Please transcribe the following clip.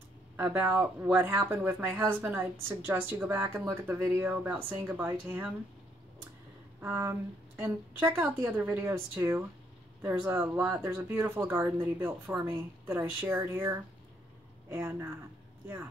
About what happened with my husband, I'd suggest you go back and look at the video about saying goodbye to him. And check out the other videos too. There's a lot, there's a beautiful garden that he built for me that I shared here. And yeah.